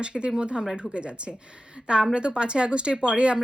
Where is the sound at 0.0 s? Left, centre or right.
Right.